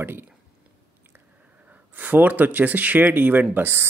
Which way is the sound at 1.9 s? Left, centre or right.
Right.